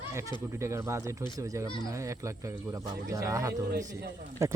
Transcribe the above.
100 কোটি টাকার বাজেট হয়েছে, ওই জায়গায় মনে হয় 1 লাখ টাকা করে পাবো যারা আহত হয়েছে।